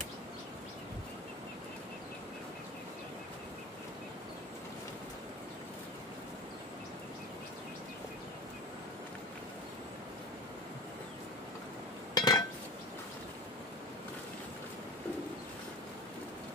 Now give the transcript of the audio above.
(no speech)